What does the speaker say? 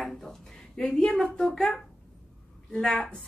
Y hoy día nos toca la